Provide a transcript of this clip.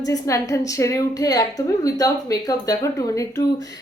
যে স্নান টান সেরে উঠে একদমই উইদাউট মেকআপ, দেখো মানে একটু।